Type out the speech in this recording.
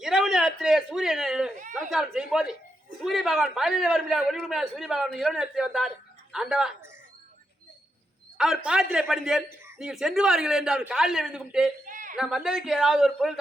இரவு நேரத்திலே சூரியனை நமஸ்காரம் செய்யும் போது சூரிய பகவான் பகலிலே வரும் ஒளி சூரிய பகவான் இரவு நேரத்திலே வந்தார். ஆண்டவா, அவர் பாத்திலே படிந்தேன், நீங்கள் சென்று வாருங்கள் என்று அவர் காலில் விழுந்து கும்பிட்டு நான் வந்ததுக்கு ஏதாவது ஒரு பொருள்.